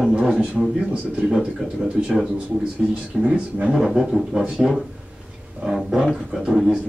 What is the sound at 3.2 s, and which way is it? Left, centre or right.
Speech, right.